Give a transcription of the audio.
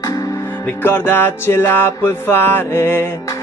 Ricorda, ce la puoi fare.